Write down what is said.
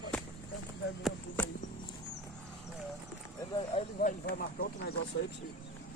Aí ele vai marcar outro negócio aí pra você.